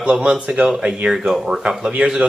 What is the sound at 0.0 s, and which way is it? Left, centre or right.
Speech, right.